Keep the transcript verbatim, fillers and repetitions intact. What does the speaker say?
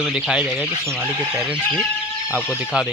में दिखाया जाएगा कि सोनाली के पेरेंट्स भी आपको दिखा दें।